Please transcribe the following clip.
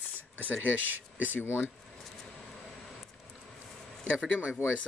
I said Hish, issue 1. Yeah, forgive my voice.